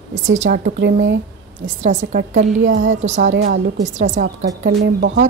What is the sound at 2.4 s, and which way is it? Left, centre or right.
Speech, right.